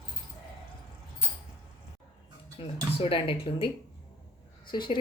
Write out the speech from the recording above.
చూడండి ఎట్లుంది చూసిరు.